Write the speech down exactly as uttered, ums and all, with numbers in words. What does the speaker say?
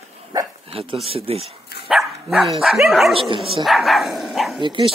А тут сидить. Ні, це лягушка, це якийсь.